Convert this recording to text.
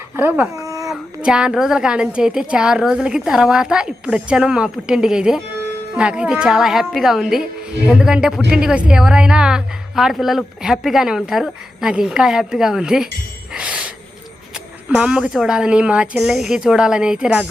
అరే బా, చాలా రోజుల కాడ నుంచి అయితే 4 రోజులకి తర్వాత ఇప్పుడు వచ్చాను మా పుట్టింటికి. అయితే నాకైతే చాలా హ్యాపీగా ఉంది. ఎందుకంటే పుట్టింటికి వస్తే ఎవరైనా ఆడపిల్లలు హ్యాపీగానే ఉంటారు. నాకు ఇంకా హ్యాపీగా ఉంది. మా అమ్మకి చూడాలని, మా చెల్లెలకి చూడాలని అయితే నాకు.